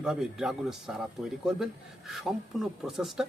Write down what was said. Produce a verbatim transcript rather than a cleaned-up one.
কীভাবে ড্রাগনের চারা তৈরি করবেন সম্পূর্ণ প্রসেসটা।